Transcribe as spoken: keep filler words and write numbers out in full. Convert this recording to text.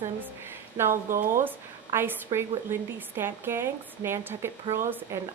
Now those I sprayed with Lindy's Stamp Gang's Nantucket Pearls and